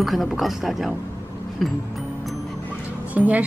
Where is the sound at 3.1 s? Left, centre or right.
Centre.